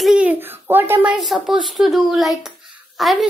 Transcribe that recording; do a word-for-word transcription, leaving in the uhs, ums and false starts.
What am I supposed to do? Like, I will.